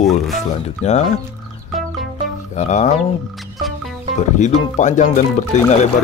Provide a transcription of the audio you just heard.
Selanjutnya yang berhidung panjang dan bertelinga lebar.